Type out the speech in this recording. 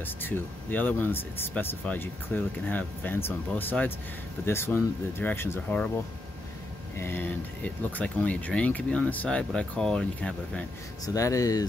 Two. The other ones, it specifies you clearly can have vents on both sides, but this one, the directions are horrible, and it looks like only a drain could be on this side, but I call and you can have a vent. So that is.